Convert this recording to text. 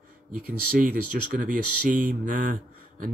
You can see there's just going to be a seam there, and